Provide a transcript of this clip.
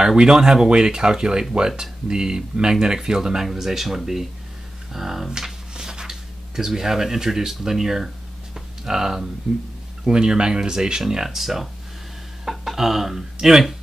We don't have a way to calculate what the magnetic field and magnetization would be because we haven't introduced linear magnetization yet. So anyway,